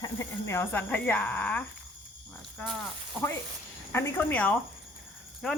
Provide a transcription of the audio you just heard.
เหนียวสังขยา แล้วก็โอ้ย อันนี้ข้าวเหนียว